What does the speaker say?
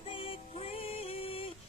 Be green.